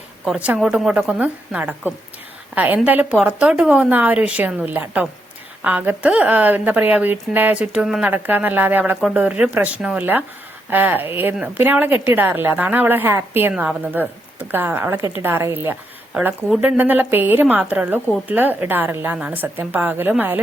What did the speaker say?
കുറച്ച് അങ്ങോട്ടും ഇങ്ങോട്ടൊക്കെ ഒന്ന് നടക്കും. എന്തായാലും പുറത്തോട്ട് പോകുന്ന ആ ഒരു വിഷയമൊന്നുമില്ല കേട്ടോ. അകത്ത് എന്താ പറയുക, വീട്ടിന്റെ ചുറ്റും നടക്കുക എന്നല്ലാതെ അവളെ കൊണ്ട് ഒരു പ്രശ്നവുമില്ല. പിന്നെ അവളെ കെട്ടിയിടാറില്ല. അതാണ് അവളെ ഹാപ്പി എന്നാവുന്നത്. അവളെ കെട്ടിടാറേ ഇല്ല. അവളെ കൂടുണ്ടെന്നുള്ള പേര് മാത്രമേ ഉള്ളൂ, കൂട്ടിൽ ഇടാറില്ല എന്നാണ് സത്യം. പകലും ആയാലും.